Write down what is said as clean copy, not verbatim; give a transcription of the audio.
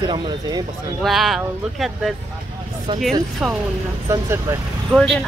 राम्रो रहेछ यहीँ बस्छ। Wow, look at the skin tone. Sunset भयो। Golden.